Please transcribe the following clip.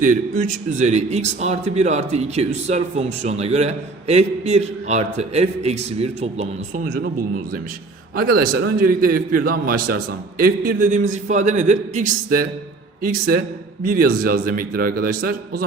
3 üzeri x artı 1 artı 2 üstel fonksiyonuna göre f1 artı f eksi 1 toplamının sonucunu bulunuz demiş. Arkadaşlar, öncelikle f1'den başlarsam. F1 dediğimiz ifade nedir? X'e 1 yazacağız demektir arkadaşlar. O zaman